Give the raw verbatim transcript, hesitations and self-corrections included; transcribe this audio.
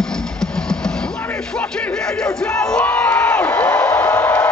Let me fucking hear you down loud!